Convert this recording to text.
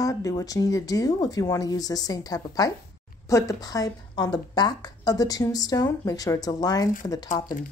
Do what you need to do if you want to use the same type of pipe. Put the pipe on the back of the tombstone. Make sure it's aligned from the top and